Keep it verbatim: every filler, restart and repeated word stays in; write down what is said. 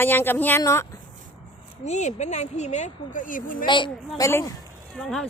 ยังกับเฮียนเนาะ นี่เป็นนางพี่ไหมคุณเก้าอี้พูดไหม ไปไปเลย รองเท้า